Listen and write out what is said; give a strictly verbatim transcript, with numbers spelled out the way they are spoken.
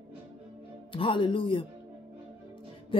Hallelujah.